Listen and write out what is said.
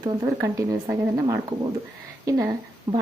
ಅಂತಂದ್ರೆ ಕಂಟಿನ್ಯೂಸ್ ಆಗಿ ಅದನ್ನು ಮಾಡ್ಕೋಬೋದು. ಇನ್ನು.